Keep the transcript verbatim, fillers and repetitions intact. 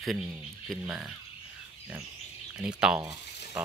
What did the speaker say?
ขึ้นขึ้นมานะครับอันนี้ต่อต่อ